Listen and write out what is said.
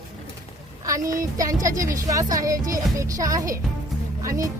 आणि त्यांचा जे विश्वास आहे, जी अपेक्षा आहे आणि.